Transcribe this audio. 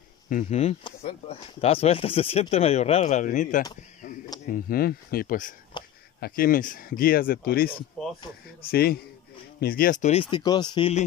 Está suelta, se siente medio rara la arenita. Y pues aquí mis guías de turismo. Sí, mis guías turísticos, Philly.